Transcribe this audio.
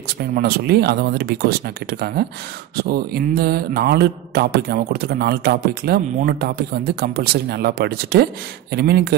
Explain பண்ண சொல்லி அதை வந்துட்டு பிக் கொஸ்டினாக கேட்டிருக்காங்க. ஸோ இந்த 4 டாபிக் நம்ம கொடுத்துருக்க 4 டாப்பிக்கில் 3 டாபிக் வந்து கம்பல்சரி நல்லா படிச்சுட்டு ரிமைனிங்.